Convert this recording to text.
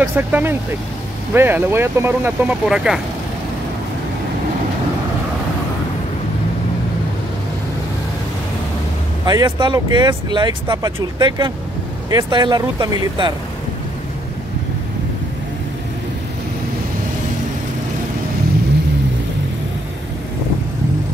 Exactamente. Vea, le voy a tomar una toma por acá. Ahí está lo que es la ex Tapachulteca. Esta es la ruta militar.